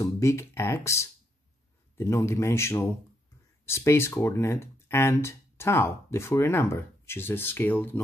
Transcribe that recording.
Big X, the non-dimensional space coordinate, and tau, the Fourier number, which is a scaled